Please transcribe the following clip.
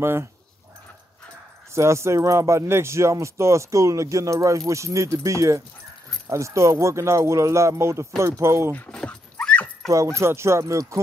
Man. So I say around by next year, I'm gonna start schooling and getting her right where she need to be at. I just start working out with a lot more to flirt pole. Probably gonna try to trap me a coon.